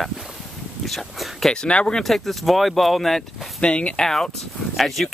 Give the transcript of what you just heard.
Good shot. Okay, so now we're going to take this volleyball net thing out. As you